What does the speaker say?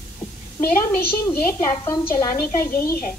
मेरा मिशन ये प्लेटफॉर्म चलाने का यही है।